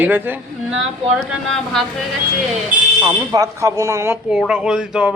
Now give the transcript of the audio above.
ঠিক আছে। না, পরোটা না, ভাত হয়ে গেছে। আমি ভাত খাবো না, আমার পরোটা করে দিতে হবে।